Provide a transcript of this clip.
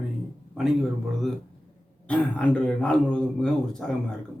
வணங்கி வரும் பொழுது அன்று நாள் முழுவதும் மிகவும் உற்சாகமாக இருக்கும்.